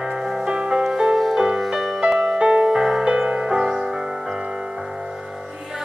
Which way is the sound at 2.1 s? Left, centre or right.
Right.